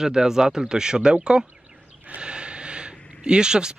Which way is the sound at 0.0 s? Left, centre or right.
Centre.